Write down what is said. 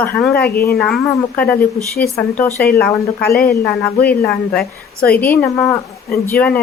ಹಾಗಾಗಿ ನಮ್ಮ ಮುಖದಲ್ಲಿ ಖುಷಿ, ಸಂತೋಷ ಇಲ್ಲ, ಒಂದು ಕಲೆ ಇಲ್ಲ, ನಗು ಇಲ್ಲ ಅಂದರೆ ಸೊ ಇಡೀ ನಮ್ಮ ಜೀವನ.